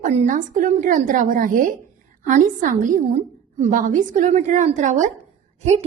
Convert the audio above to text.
50 kilometre अंतरावर आहे आणि सांगलीहून 22 किलोमीटर अंतरावर हे.